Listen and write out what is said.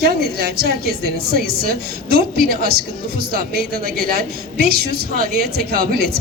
İskan edilen Çerkezlerin sayısı 4000'i aşkın nüfustan meydana gelen 500 haneye tekabül etmektedir.